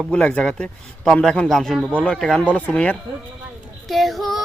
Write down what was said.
সবগুলো এক জায়গাতে। তো আমরা এখন গান শুনবো। বলো একটা গান বলো সুমাইয়ার। কেহ।